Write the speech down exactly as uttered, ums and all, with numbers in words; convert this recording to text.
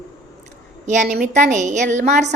या निमित्ताने यलमार.